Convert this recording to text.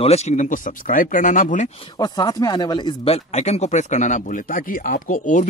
Knowledge kingdom को subscribe करना ना भूलें और साथ में आने वाले इस बेल आइकन को प्रेस करना ना भूलें, ताकि आपको और भी।